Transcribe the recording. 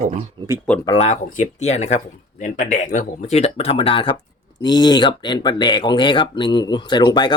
ผมพริกป่นปลาร้าของเชฟเตี้ยนะครับผมแดนปลาแดกนะครับผมไม่ใช่ไม่ธรรมดาครับ นี่ครับแดนปลาแดกของแท้ครับหนึ่งใส่ลงไปครับ